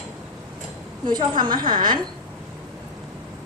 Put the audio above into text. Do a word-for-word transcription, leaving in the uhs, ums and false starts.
หนูชอบทำอาหาร